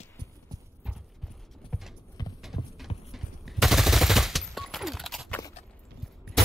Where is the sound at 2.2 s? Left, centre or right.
Centre.